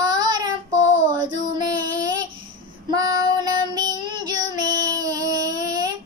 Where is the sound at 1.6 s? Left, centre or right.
Centre.